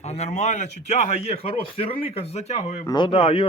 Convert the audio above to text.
А нормально, що тяга є, хорош, сірника затягує. Ну да, Юра.